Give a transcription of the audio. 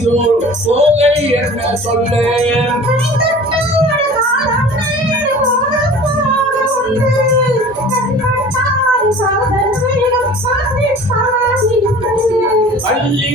போகை என்ன சொல்லேன். அள்ளி.